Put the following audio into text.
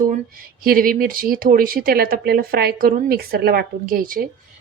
हिरवी मिरची ही थोडीशी तेलात आपल्याला फ्राय करून मिक्सरला वाटून घ्यायची.